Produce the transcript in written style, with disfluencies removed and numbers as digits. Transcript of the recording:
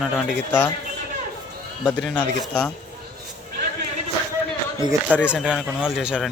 ఉన్నటువంటి గిత్త బద్రీనాథ్ గిత్త. ఈ గిత్త రీసెంట్గానే కొనుగోలు చేశారండి.